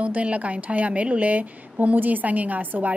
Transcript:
လုံးသွင်းလက်ကိုင်ထားရမယ်လို့လည်း ဗိုလ်မှူးကြီးစိုင်းခင်ကဆိုပါ